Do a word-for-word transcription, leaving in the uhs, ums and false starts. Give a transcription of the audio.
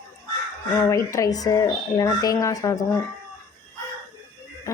White rice இல்லைன்னா தேங்காய் சாதம்.